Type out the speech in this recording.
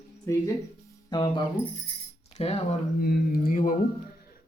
এই যে আমার বাবু, হ্যাঁ, আমার নিউ বাবু।